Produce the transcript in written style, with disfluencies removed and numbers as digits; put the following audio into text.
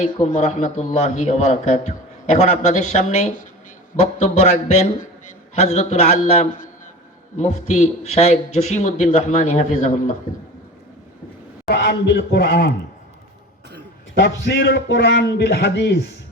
আলাইকুম রহমতুল্লাহি ওয়া বারাকাতুহু। এখন আপনাদের সামনে বক্তব্য রাখবেন হযরতুল আল্লাম মুফতি শায়েখ জসিমউদ্দিন রহমানী হাফিজাহুল্লাহ। কোরআন বিল কোরআন, তাফসীরুল কোরআন বিল হাদিস।